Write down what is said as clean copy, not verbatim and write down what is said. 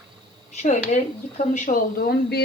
Şöyle yıkamış olduğum bir